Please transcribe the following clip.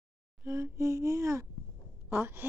Yeah.